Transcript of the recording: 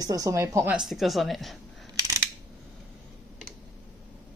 So many Pop Mart stickers on it.